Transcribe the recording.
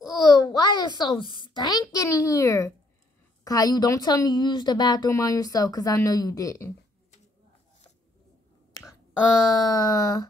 Ugh, why is it so stank in here? Caillou, don't tell me you used the bathroom on yourself, because I know you didn't.